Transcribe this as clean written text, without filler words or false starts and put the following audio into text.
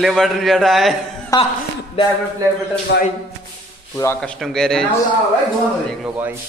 Play button बैठा है, diamond play button भाई, पूरा कस्टम गैरेज देख लो भाई।